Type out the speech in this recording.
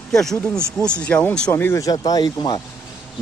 Que ajuda nos custos, e a ONG Seu Amigo já está aí com uma